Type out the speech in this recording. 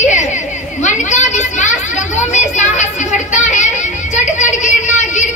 है। मन का विश्वास रगों में साहस भरता है, चढ़कर गिरना गिर।